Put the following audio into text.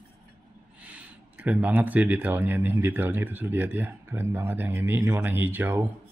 Keren banget sih detailnya nih, detailnya itu sudah lihat ya. Keren banget yang ini warna hijau.